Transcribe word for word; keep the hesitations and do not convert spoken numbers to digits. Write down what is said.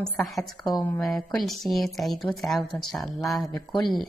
صحتكم كل شيء، تعيدوا وتعاودوا ان شاء الله بكل.